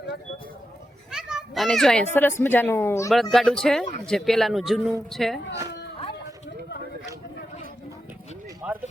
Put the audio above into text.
અને જો અહીંયા સરસ મજાનું બળદગાડું છે, જે પેલાનું જૂનું છે.